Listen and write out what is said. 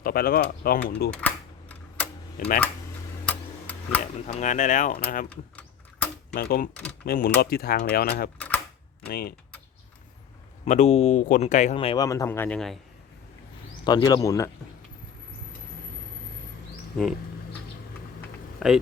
ต่อไปแล้วก็ลองหมุนดู เห็นไหม เนี่ยมันทำงานได้แล้วนะครับ มันก็ไม่หมุนรอบทิศทางแล้วนะครับ นี่ มาดูกลไกข้างในว่ามันทำงานยังไง ตอนที่เราหมุนน่ะ นี่ ไอ